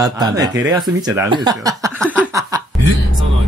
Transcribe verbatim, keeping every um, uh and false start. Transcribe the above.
あったんだ。あのね、テレ朝見ちゃダメですよ。え？その。